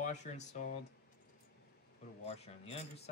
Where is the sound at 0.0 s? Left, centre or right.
Centre.